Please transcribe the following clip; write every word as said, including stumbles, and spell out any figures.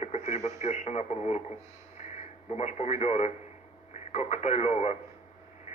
Tylko jesteś bezpieczny na podwórku, bo masz pomidory koktajlowe.